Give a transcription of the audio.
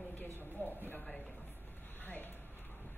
ミュニケーションも描かれてます。はい。